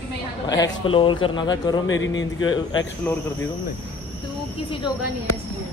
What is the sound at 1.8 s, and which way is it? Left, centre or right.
Speech, left.